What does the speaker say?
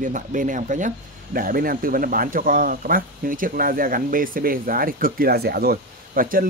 Điện thoại bên em các nhé, để bên em tư vấn bán cho các bác những chiếc laser gắn BCB giá thì cực kỳ là rẻ rồi và chất.